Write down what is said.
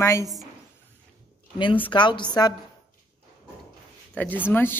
Menos caldo, sabe? Tá desmanchando.